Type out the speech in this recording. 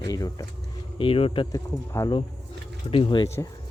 এই রোডটাতে খুব ভালো শুটিং হয়েছে।